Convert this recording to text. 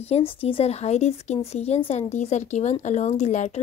These are high risk incisions and these are given along the lateral.